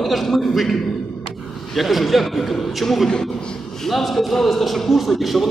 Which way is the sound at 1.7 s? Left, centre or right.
Centre.